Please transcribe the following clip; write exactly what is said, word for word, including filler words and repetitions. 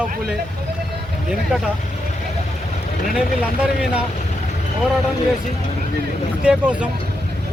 పూలే వెనుకట వీళ్ళందరి మీద పోరాటం చేసి విద్య కోసం.